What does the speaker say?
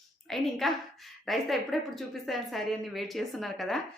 And ఇంకా రైస్తో ఎప్పుడెప్పుడు చూపిస్తాను శారీ అని వెయిట్ చేస్తున్నారు కదా.